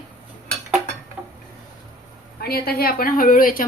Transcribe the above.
आणि आता हे आपण हळूहळू याच्या